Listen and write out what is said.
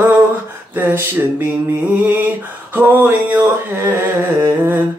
That should be me holding your hand.